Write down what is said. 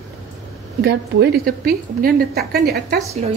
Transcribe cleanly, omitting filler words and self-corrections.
Garpu di tepi, kemudian letakkan di atas loyang.